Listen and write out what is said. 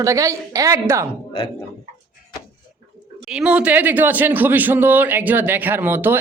টাকায় একদম। একদম। এই মুহূর্তে দেখতে পাচ্ছেন খুবই সুন্দর একজোড়া দেখার মতো।